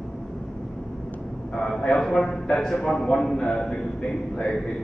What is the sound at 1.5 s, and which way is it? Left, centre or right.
A man's voice, centre.